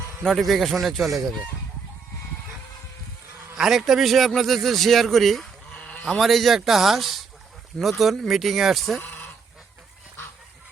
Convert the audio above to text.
নোটিফিকেশনে চলে যাবে। আরেকটা বিষয় আপনাদের সাথে শেয়ার করি, আমার এই যে একটা হাঁস নতুন মিটিংয়ে আসছে।